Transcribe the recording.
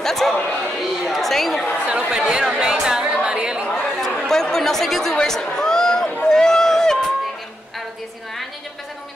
That's it. Seguimos. Se lo perdieron, Reina y Marieli. Pues por no ser youtubers. Oh, what? A los 19 años yo empecé con mi